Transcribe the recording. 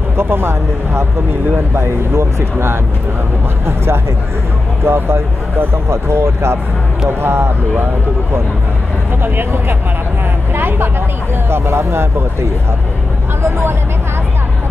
ก็ประมาณหนึ่งครับก็มีเลื่อนไปร่วม10งานนะครับผมว่าใช่ ก็ต้องขอโทษครับเจ้าภาพหรือว่าทุกๆคนครับ ก็ตอนนี้คือกลับมารับงาน ได้ปกติเลย กลับมารับงานปกติครับ เอารัวๆเลยไหมคะจาก